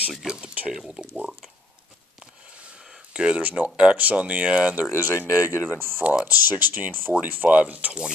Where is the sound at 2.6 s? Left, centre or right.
Right.